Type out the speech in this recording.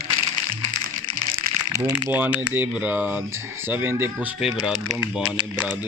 Bomboane de brad. Să avem de pus pe brad bomboane, bradul.